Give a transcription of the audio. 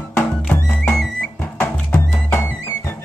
(no speech)